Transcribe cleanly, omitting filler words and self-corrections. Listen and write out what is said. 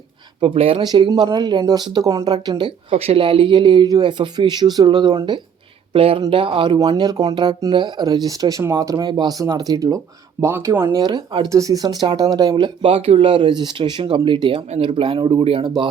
ഇപ്പോൾ പ്ലെയറിന് ശരിക്കും പറഞ്ഞാൽ 2 വർഷത്തെ കോൺട്രാക്റ്റ് ഉണ്ട്. പക്ഷേ ലാലിഗയിൽ ഈ ഒരു FFP issues ഉള്ളതുകൊണ്ട് പ്ലെയറിന്റെ ആ ഒരു 1 ഇയർ കോൺട്രാക്റ്റിന്റെ രജിസ്ട്രേഷൻ മാത്രമേ ബാഴ്സ നടത്തിയിട്ടുള്ളൂ. ബാക്കി 1 ഇയർ അടുത്ത സീസൺ സ്റ്റാർട്ടാകുന്ന ടൈമിൽ ബാക്കിയുള്ള രജിസ്ട്രേഷൻ കംപ്ലീറ്റ് ചെയ്യാം എന്നൊരു പ്ലാനോട് കൂടിയാണ്.